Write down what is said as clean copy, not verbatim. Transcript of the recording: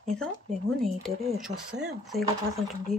레모네이드를 줬어요. 그래서 이거 맛을 좀